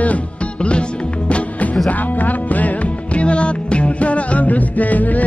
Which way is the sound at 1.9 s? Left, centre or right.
Left.